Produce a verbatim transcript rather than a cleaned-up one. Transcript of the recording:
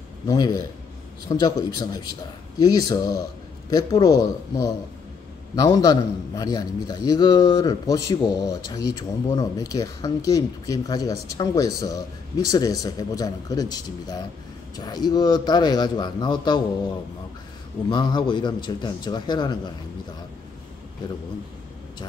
농협에 손잡고 입성합시다. 여기서 백 퍼센트 뭐 나온다는 말이 아닙니다. 이거를 보시고 자기 좋은 번호 몇 개, 한 게임, 두 게임 가져가서 참고해서 믹스를 해서 해보자는 그런 취지입니다. 자, 이거 따라 해가지고 안 나왔다고 막 원망하고 이러면 절대 안, 제가 해라는 건 아닙니다. 여러분. 자.